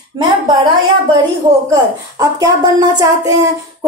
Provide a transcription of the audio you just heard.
मैं बड़ा या बड़ी होकर आप क्या बनना चाहते हैं?